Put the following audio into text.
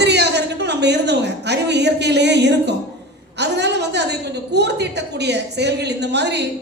மாதிரியாக இருக்கட்டும், நம்ம இருந்தவங்க அறிவு இயற்கையிலேயே இருக்கும். அதனால வந்து அதை கொஞ்சம் கூர்த்திட்டக்கூடிய செயல்கள் இந்த மாதிரி.